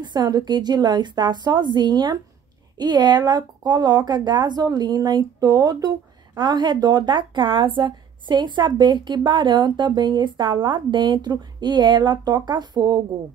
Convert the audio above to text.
Pensando que Dilan está sozinha, e ela coloca gasolina em todo ao redor da casa, sem saber que Baran também está lá dentro, e ela toca fogo.